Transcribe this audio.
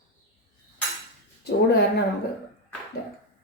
ചൂട് കാരണം നമുക്ക്.